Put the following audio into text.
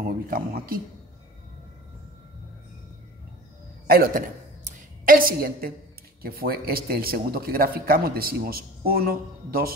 Nos ubicamos aquí. Ahí lo tenemos. El siguiente, que fue este, el segundo que graficamos, decimos 1, 2,